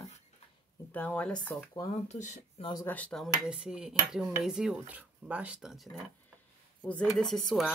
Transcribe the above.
Então, olha só quantos nós gastamos entre um mês e outro. Bastante, né? Usei desse suave.